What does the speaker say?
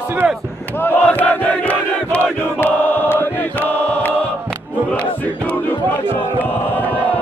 Bazen de gönül koydum adeta. Uğraştık durduk kaçara.